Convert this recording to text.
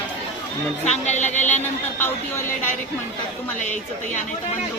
म्हणजे सांगायला गेल्यानंतर पावतीवाले डायरेक्ट म्हणतात, तुम्हाला यायचं तर या, नाही तर बंद.